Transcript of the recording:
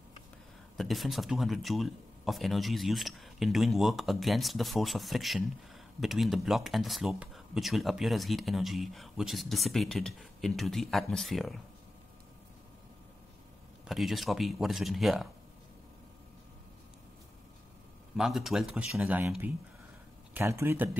The difference of 200 joule of energy is used in doing work against the force of friction between the block and the slope, which will appear as heat energy, which is dissipated into the atmosphere. But you just copy what is written here. Mark the 12th question as IMP. Calculate the